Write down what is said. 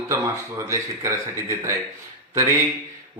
उत्तर महाराष्ट्रातल्या शेतकऱ्यासाठी देत आहे. तरी.